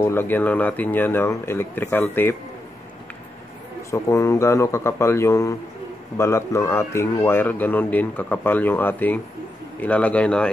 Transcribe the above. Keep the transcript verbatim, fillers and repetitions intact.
Lagyan lang natin yan ng electrical tape. So kung gaano kakapal yung balat ng ating wire, ganon din kakapal yung ating ilalagay na.